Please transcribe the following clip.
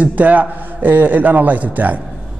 بتاع ال analyte بتاعي.